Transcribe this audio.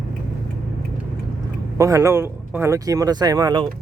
ว่างหันเราขี่มอเตอร์ไซค์มาเรา